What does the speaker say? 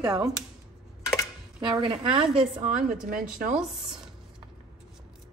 Go. Now we're gonna add this on with dimensionals.